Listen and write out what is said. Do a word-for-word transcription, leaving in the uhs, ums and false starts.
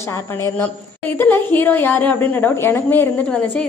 Share பண்ணியிருந்தோம். இதில் hero யாரு அப்படின்ற டவுட் எனக்குமே இருந்துட்டு வந்துச்சு.